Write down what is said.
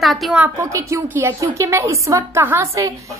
बताती हूँ आपको कि क्यों किया, क्योंकि मैं इस वक्त कहाँ से।